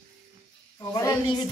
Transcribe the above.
Wara liwi.